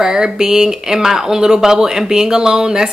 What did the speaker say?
Being in my own little bubble and being alone. That's